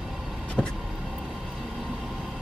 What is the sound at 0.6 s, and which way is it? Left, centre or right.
Vehicle, centre.